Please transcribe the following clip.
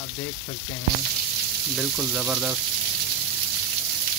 आप देख सकते हैं बिल्कुल ज़बरदस्त।